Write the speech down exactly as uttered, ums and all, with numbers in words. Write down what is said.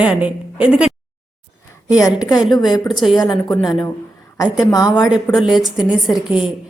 అని. ఎందుకంటే ఈ అరటికాయలు వేపుడు చేయాలనుకున్నాను. అయితే మా వాడు ఎప్పుడో లేచి తినేసరికి.